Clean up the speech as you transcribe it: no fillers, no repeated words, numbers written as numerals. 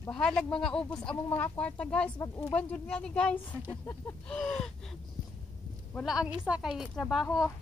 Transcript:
Bahalag mga ubos among mga kwarta, guys. Mag-uban jud niya ni, guys. Wala ang isa kay trabaho.